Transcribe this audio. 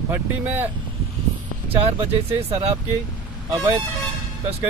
भट्टी में 4 बजे से शराब की अवैध तस्करी।